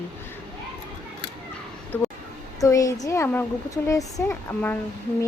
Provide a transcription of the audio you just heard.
তো এই যে আমার গপু চলে এসেছে, আমার মেয়ে।